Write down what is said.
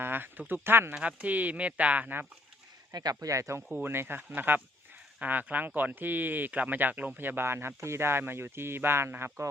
ทุกๆท่านนะครับที่เมตตานะครับ ให้กับผู้ใหญ่ทองคูณนะครับ ครั้งก่อนที่กลับมาจากโรงพยาบาลนะครับที่ได้มาอยู่ที่บ้านนะครับ ก็